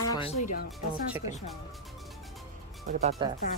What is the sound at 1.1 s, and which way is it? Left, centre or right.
Speech, centre.